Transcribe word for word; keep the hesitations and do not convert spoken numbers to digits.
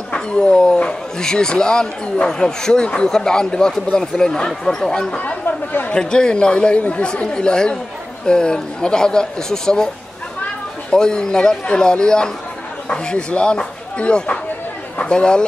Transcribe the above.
Iyo heshiis la'aan iyo rabshooyin iyo ka dhacaan dhibaato badan filayna. Marka waxaan rajaynaynaa Ilahay idankiisa in Ilaahay madaxda isu sabo oy naga ilaaliyaan heshiis la'aan iyo dagaallo.